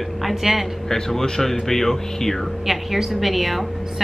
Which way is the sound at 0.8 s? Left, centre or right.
Centre.